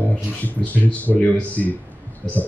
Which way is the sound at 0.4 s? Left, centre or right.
Left.